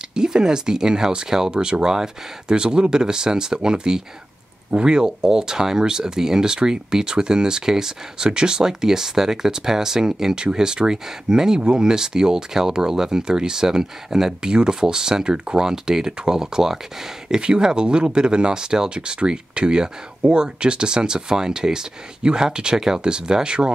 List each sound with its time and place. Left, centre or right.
0.1 s speech: centre
15.6 s speech: centre